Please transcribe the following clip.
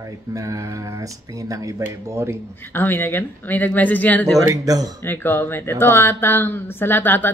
Kahit na sa tingin ng iba eh, boring. Ah, may nag-message nga na, di ba? Boring daw. Nag-comment. Ito atang, sa lahat ata.